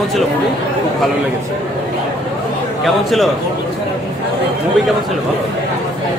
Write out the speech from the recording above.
ছিল মুভি? খুব ভালো লেগেছে। কেমন ছিল মুভি? কেমন ছিল? ভালো।